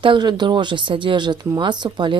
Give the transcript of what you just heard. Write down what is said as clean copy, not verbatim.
Также дрожжи содержат массу полезных.